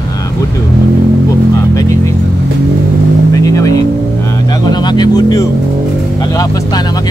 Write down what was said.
Budu, budu. Penyek ni. Penyek ni, penyek. Caro nok make budu. Kalu hok first time nok make.